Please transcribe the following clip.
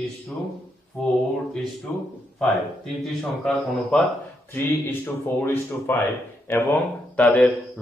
:4:5, তিনটি সংখ্যার অনুপাত 3:4:5 এবং তাদের।